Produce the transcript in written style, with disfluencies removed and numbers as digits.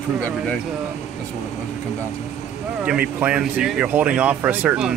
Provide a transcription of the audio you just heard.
Improve every day. That's what it comes down to. Do you have any plans? You're holding off for a certain